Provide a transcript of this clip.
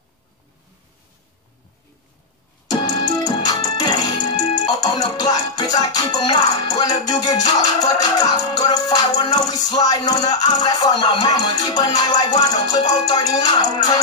Up on the block, bitch, I keep 'em out. Run up, you get dropped. Fuck the cops, go to 510, we sliding on the ops. That's on my mama. Keep a night like Rondo, clip 039.